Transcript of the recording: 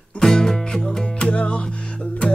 Never gonna go.